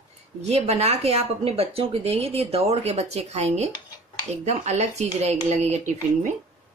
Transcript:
ये बना के आप अपने बच्चों को देंगे तो ये दौड़ के बच्चे खाएंगे, एकदम अलग चीज रहेगी, लगेगा टिफिन में।